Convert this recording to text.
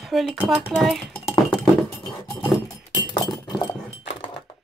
Really quickly.